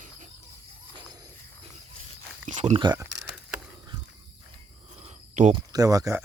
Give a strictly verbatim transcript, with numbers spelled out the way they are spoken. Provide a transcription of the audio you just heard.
ฝนก็ ตกแต่ว่าก็